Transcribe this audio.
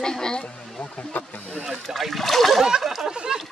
នេះ។ អូ ក្នុងទឹកចឹង។